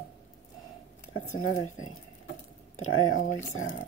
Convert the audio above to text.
That's another thing that I always have.